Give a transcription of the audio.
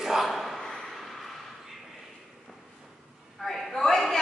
All right, go again.